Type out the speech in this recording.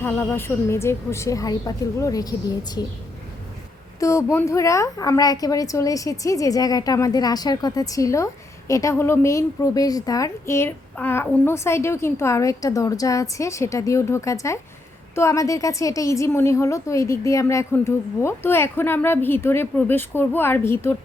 থালা বাসন মেজে ঘষে হাঁড়ি পাতিলগুলো রেখে দিয়েছি। তো বন্ধুরা, আমরা একেবারে চলে এসেছি যে জায়গাটা আমাদের আসার কথা ছিল। এটা হলো মেইন প্রবেশদ্বার। এর অন্য সাইডেও কিন্তু আরও একটা দরজা আছে, সেটা দিয়েও ঢোকা যায়। তো আমাদের কাছে এটা ইজি মনে হলো, তো এই দিক দিয়ে আমরা এখন ঢুকবো। তো এখন আমরা ভিতরে প্রবেশ করব, আর ভিতরটা